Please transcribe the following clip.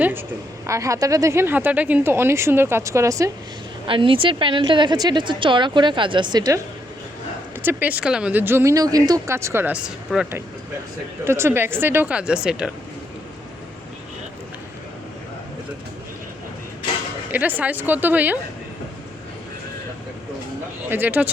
আর হাতাটা দেখেন, হাতাটা কিন্তু অনেক সুন্দর কাজ করা আছে। আর নিচের প্যানেলটা দেখাচ্ছে, এটা হচ্ছে চড়া করে কাজ আছে। এটার হচ্ছে পেস্ট কালার মধ্যে, জমিনেও কিন্তু কাজ করা আছে পুরোটাই। এটা হচ্ছে ব্যাক সাইডেও কাজ আছে এটার। এটা সাইজ কত ভাইয়া? এই যে এটা হচ্ছে।